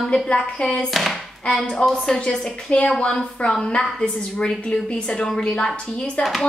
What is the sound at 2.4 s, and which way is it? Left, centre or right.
A woman's voice, left.